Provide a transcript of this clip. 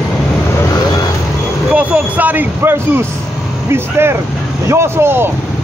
Kosog Sarig versus Mr. Yoso.